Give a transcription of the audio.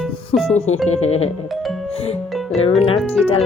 รู้นะคิดอะไร